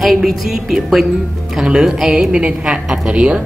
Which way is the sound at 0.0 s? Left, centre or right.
Centre.